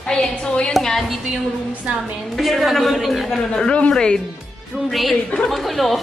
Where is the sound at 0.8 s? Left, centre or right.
Centre.